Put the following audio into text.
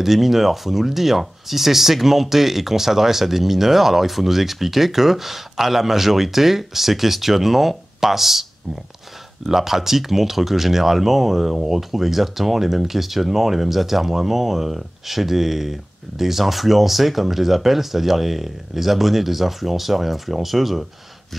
Des mineurs, faut nous le dire. Si c'est segmenté et qu'on s'adresse à des mineurs, alors il faut nous expliquer que, à la majorité, ces questionnements passent. Bon. La pratique montre que généralement, on retrouve exactement les mêmes questionnements, les mêmes atermoiements chez des influencés, comme je les appelle, c'est-à-dire les abonnés des influenceurs et influenceuses.